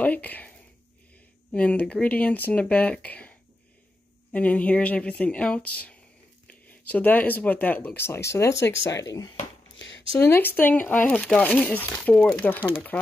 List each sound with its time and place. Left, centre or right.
0.0 s a sound: left
1.5 s a woman's voice: left
8.0 s speech: left
10.2 s a woman's voice: left
12.2 s speech: left
12.4 s a woman's voice: left